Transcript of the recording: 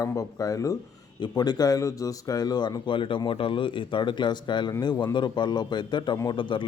రాంబాబు కాయలు. ఈ పొడికాయలు, జ్యూస్ కాయలు, అన్క్వాలిటీ టమోటాలు, ఈ థర్డ్ క్లాస్ కాయలన్నీ 100 రూపాయల లోపు అయితే టమోటా ధరలు.